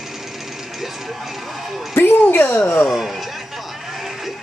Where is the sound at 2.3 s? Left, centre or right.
Left.